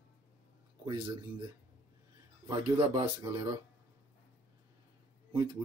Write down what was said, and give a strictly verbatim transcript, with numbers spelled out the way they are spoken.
Coisa linda. Wagyu da Bassa, galera, ó. Muito bonito.